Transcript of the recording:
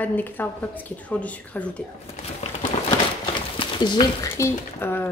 Pas de nectar ou quoi parce qu'il y a toujours du sucre ajouté. J'ai pris